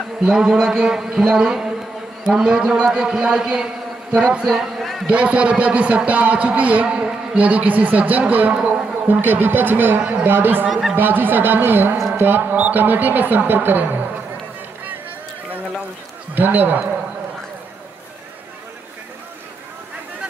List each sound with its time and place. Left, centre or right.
0.2 s a man's voice: centre
4.7 s a sound: centre
5.0 s a man's voice: right
10.7 s speech: centre
11.0 s a man's voice: right
16.3 s speech: right